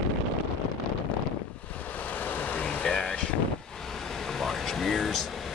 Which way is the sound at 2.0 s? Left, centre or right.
Left.